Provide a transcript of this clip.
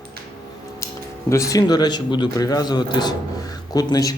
До стін, до речі, буду прив'язуватись кутничками.